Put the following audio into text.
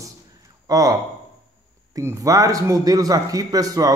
Ó, tem vários modelos aqui, pessoal.